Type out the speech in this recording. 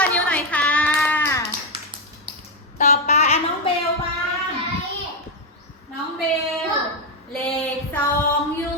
นิวหน่อยค่ะ ต่อไปอ่ะน้องเบลบ้าง น้องเบล เลข2อยู่